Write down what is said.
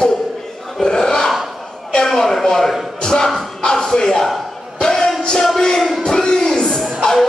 Rap Emorimor, Trap Affair, Benjamin, please. I